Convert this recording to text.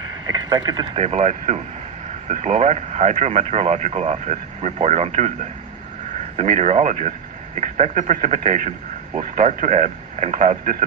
Expected to stabilize soon, the Slovak Hydrometeorological Office reported on Tuesday. The meteorologists expect the precipitation will start to ebb and clouds dissipate.